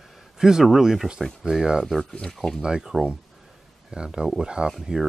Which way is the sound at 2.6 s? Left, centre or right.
Centre.